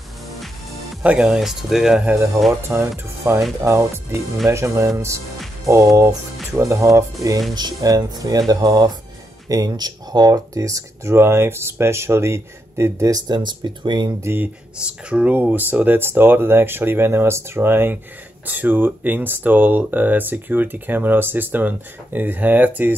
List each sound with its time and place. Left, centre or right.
1.0 s speech: centre
2.7 s speech: right
7.5 s speech: right
13.1 s speech: right
14.2 s speech: right
14.9 s speech: centre